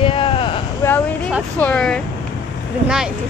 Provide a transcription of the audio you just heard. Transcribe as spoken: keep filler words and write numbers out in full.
Yeah, we are waiting for the night to.